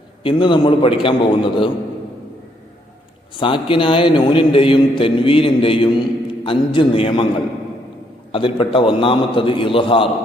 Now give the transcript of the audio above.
ഇന്ന് നമ്മൾ പഠിക്കാൻ പോകുന്നത് സാക്കിനായ നൂനിന്റെയും തെൻവീനിന്റെയും 5 നിയമങ്ങൾ. അതിൽപ്പെട്ട ഒന്നാമത്തത് ഇൽഹാർ.